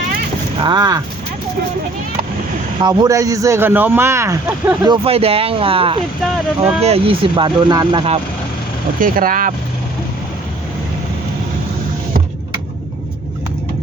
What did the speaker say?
เอาผู้ใดสิซื้อขนมมา อยู่ไฟแดง 20 จ้า โอเค 20 บาทโดนัทนะครับ โอเคครับ